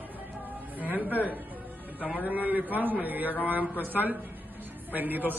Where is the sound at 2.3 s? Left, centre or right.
Right.